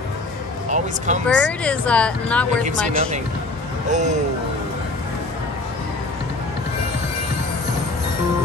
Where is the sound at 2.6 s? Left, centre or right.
Right.